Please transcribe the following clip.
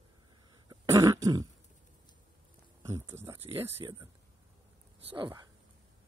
To znaczy jest jeden. Sowa.